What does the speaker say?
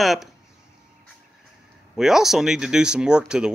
Up. We also need to do some work to the